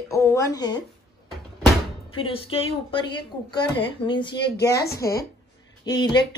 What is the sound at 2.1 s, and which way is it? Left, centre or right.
A woman's voice, centre.